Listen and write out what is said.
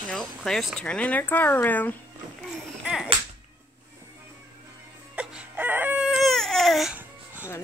Nope, Claire's turning her car around. You want to